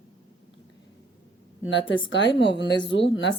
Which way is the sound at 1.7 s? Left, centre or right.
Left.